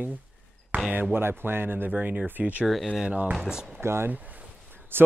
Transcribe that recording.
And what I plan in the very near future, and then this gun. So.